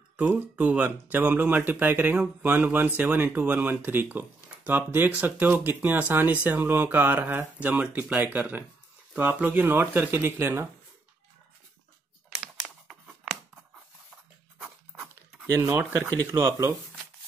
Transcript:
221। जब हम लोग मल्टीप्लाई करेंगे 117 इंटू 113 को, तो आप देख सकते हो कितनी आसानी से हम लोगों का आ रहा है जब मल्टीप्लाई कर रहे हैं। तो आप लोग ये नोट करके लिख लेना, ये नोट करके लिख लो आप लोग।